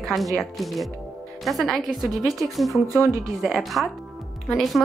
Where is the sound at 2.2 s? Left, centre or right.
Right.